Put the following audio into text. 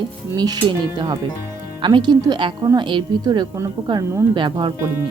মিশিয়ে নিতে হবে। আমি কিন্তু এখনও এর ভিতরে কোনো প্রকার নুন ব্যবহার করিনি।